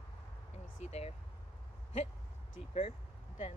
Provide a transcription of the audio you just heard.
And you see they're deeper than